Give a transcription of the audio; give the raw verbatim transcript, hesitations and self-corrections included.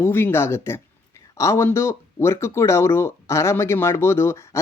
Moving ಆಗುತ್ತೆ. ಆ ಒಂದು ವರ್ಕ್ ಕೂಡ ಅವರು ಆರಾಮಾಗಿ ಮಾಡ್ಬೋದು.